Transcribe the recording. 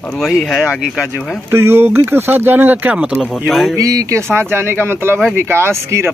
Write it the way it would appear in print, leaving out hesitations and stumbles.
और वही है आगे का जो है। तो योगी के साथ जाने का क्या मतलब होता है? योगी के साथ जाने का मतलब है विकास की।